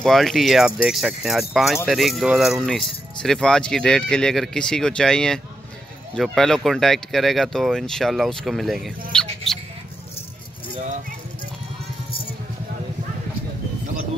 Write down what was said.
Quality ये आप देख सकते हैं। आज 5 तारीख 2019, सिर्फ आज की डेट के लिए अगर किसी को चाहिए जो पहले कांटेक्ट करेगा तो इंशाल्लाह उसको मिलेंगे।